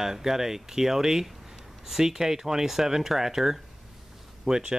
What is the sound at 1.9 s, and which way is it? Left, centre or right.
Speech, centre.